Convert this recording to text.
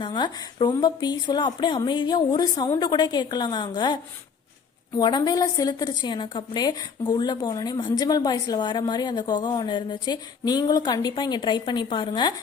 ரொம்ப பீஸ்ஃபுல்லாக அப்படியே அமைதியாக ஒரு சவுண்டு கூட கேட்கலாங்க அங்கே. உடம்பெல்லாம் செலுத்துருச்சு எனக்கு. அப்படியே அங்கே உள்ளே போனோடனே மஞ்சுமல் பாய்ஸில் வர மாதிரி அந்த குகை ஒன்று இருந்துச்சு. நீங்களும் கண்டிப்பாக இங்கே ட்ரை பண்ணி பாருங்கள்.